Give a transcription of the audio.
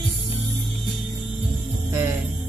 对。